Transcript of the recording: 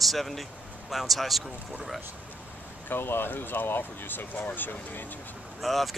70, Lowndes High School quarterback. Cole, who's all offered you so far showing you interest? I've